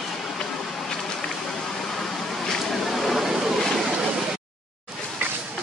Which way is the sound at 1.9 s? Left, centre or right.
Centre.